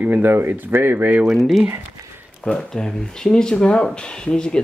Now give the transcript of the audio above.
Even though it's very, very windy. But she needs to go out. She needs to get